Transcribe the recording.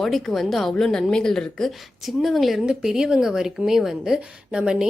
பாடிக்கு வந்து அவ்வளோ நன்மைகள் இருக்குது. சின்னவங்கலேருந்து பெரியவங்க வரைக்குமே வந்து நம்ம.